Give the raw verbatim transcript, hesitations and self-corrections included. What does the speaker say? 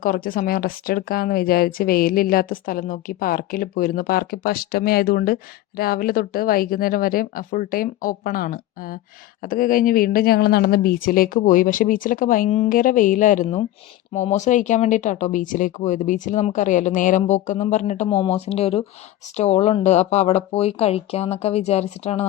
കുറച്ച് സമയം റെസ്റ്റ് എടുക്കാമെന്ന് വിചാരിച്ച് വെയിലില്ലാത്ത സ്ഥലം നോക്കി പാർക്കിൽ പോയിരുന്നു. പാർക്കിൽ ഇപ്പോൾ അഷ്ടമി ആയതുകൊണ്ട് രാവിലെ തൊട്ട് വൈകുന്നേരം വരെ full time open ആണ്. അതൊക്കെ കഴിഞ്ഞ് വീണ്ടും ഞങ്ങൾ നടന്ന് ബീച്ചിലേക്ക് പോയി. പക്ഷേ ബീച്ചിലൊക്കെ ഭയങ്കര വെയിലായിരുന്നു. മോമോസ് കഴിക്കാൻ വേണ്ടിയിട്ടാട്ടോ ബീച്ചിലേക്ക് പോയത്. ബീച്ചിൽ നമുക്കറിയാമല്ലോ, നേരം പോക്കെന്നും പറഞ്ഞിട്ട് മോമോസിന്റെ ഒരു സ്റ്റോളുണ്ട്. അപ്പോൾ അവിടെ പോയി കഴിക്കാമെന്നൊക്കെ വിചാരിച്ചിട്ടാണ്.